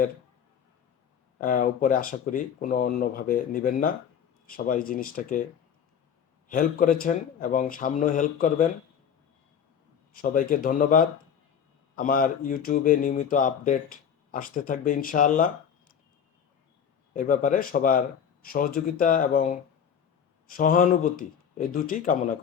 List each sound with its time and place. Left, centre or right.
1.4 s speech: centre
6.5 s speech: centre
10.1 s speech: centre
17.2 s speech: centre